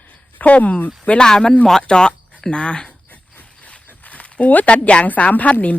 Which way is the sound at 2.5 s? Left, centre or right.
Left.